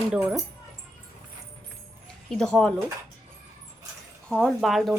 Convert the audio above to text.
Door. ಇದು ಹಾಲು. ಹಾಲ್ ಭಾಳ ದೊಡ್ಡ.